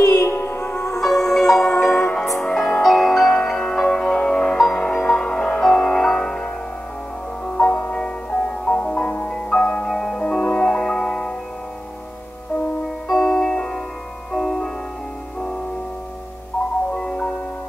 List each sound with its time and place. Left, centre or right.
0.0 s music: left
1.0 s music: centre
2.0 s music: centre
4.6 s music: centre
5.0 s music: centre
7.6 s music: centre
12.8 s music: centre
16.9 s music: centre